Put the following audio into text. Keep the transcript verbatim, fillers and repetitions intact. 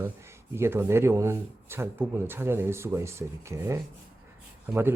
이게 더 내려오는 차, 부분을 찾아낼 수가 있어요. 이렇게. 한마디로.